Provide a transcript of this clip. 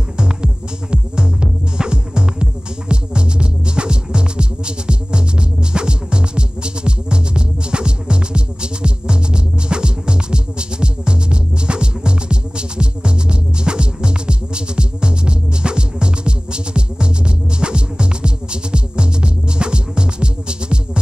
(no speech)